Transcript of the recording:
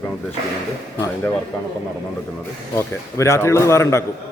ഉദ്ദേശിക്കുന്നുണ്ട്. അതിന്റെ വർക്കാണ് ഇപ്പം നടന്നുകൊണ്ടിരിക്കുന്നത്. ഓക്കെ, അപ്പോൾ രാത്രിയുള്ളത് വേറെ ഉണ്ടാക്കും.